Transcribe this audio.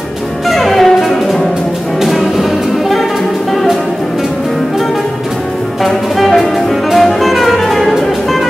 (no speech)